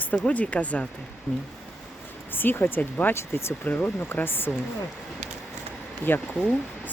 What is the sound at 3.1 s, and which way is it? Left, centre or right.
Speech, left.